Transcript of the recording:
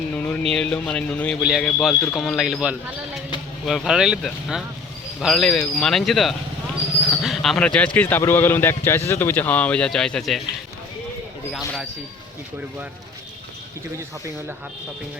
নুনুর নিয়ে এলো, মানে নুনুই বলি আগে বল তোর কেমন লাগলো বল। ভালো লাগলো তো? হ্যাঁ ভালো লাগবে, মানানছে তো? আমরা চয়েস করেছি, তারপরে ও বললাম দেখ চয়েস আছে তো, বলছে হ্যাঁ বলছে চয়েস আছে। এদিকে আমরা আছি, কী করবো আর, কিছু কিছু শপিং হলো, হাফ শপিং।